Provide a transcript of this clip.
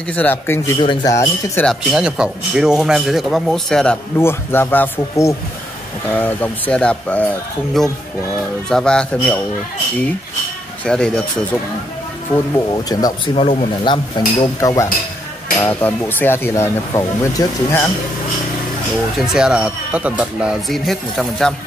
Cái xe đạp kênh review đánh giá những chiếc xe đạp chính hãng nhập khẩu. Video hôm nay em giới thiệu các bác mẫu xe đạp đua Java Fuoco, một dòng xe đạp khung nhôm của Java thương hiệu Ý. Xe thì được sử dụng full bộ chuyển động Shimano 105 vành nhôm cao bản. Và toàn bộ xe thì là nhập khẩu nguyên chiếc chính hãng. Đồ trên xe là tất tần tật là zin hết 100%.